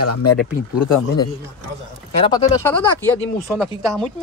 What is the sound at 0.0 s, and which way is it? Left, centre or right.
Speech, left.